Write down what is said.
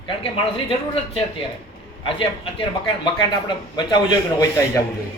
કારણ કે માણસની જરૂરત છે અત્યારે. આજે અત્યારે મકાન આપણે બચાવવું જોઈએ કે વેચાઈ જવું જોઈએ?